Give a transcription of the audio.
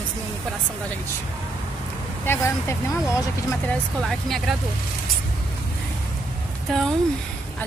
No coração da gente. Até agora não teve nenhuma loja aqui de material escolar que me agradou. Então, a